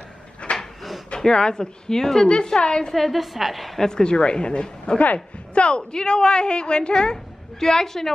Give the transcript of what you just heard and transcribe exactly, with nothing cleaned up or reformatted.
Your eyes look To this huge. side instead of this side. That's 'cause you're right-handed. Okay, so do you know why I hate winter? Do you actually know?